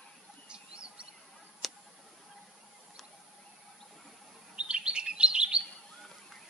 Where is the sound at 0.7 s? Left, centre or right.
Right.